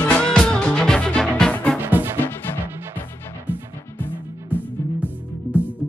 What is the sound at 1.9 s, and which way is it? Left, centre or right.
Music, right.